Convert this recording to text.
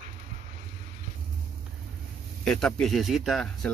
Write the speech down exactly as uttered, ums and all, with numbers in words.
Esta piececita se la